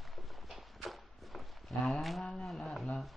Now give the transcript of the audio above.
La la la la la la.